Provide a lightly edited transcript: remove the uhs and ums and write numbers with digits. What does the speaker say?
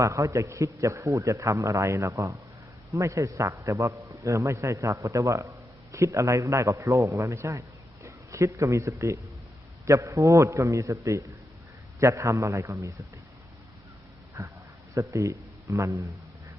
เขาจะคิดจะพูดจะทำอะไรแล้วก็ ไม่ใช่สักแต่ว่าไม่ใช่สักแต่ว่าคิดอะไรได้ก็โพล่งไว้ไม่ใช่ คิดก็มีสติ จะพูดก็มีสติ จะทำอะไรก็มีสติ สติมัน